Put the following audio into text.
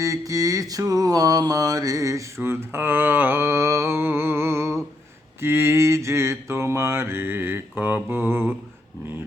কিছু আমারে শুধাও, কি যে তোমারে কব।